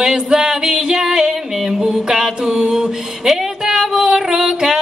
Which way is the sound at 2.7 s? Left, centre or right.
Centre.